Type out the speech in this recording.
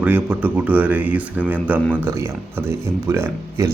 പ്രിയപ്പെട്ട കൂട്ടുകാരെ, ഈ സിനിമ എന്താണെന്ന് നിങ്ങൾക്കറിയാം. അത് എമ്പുരാൻ.